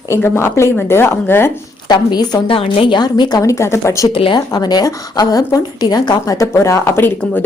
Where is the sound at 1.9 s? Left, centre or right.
Left.